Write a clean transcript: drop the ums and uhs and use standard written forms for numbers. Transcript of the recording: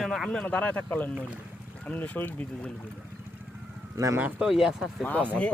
আপনি না দাঁড়ায় থাকতালেন নড়ি, আপনি শরীর ভিজে গেল। না, মাছ তো ইয়া ছাড়ছে কম।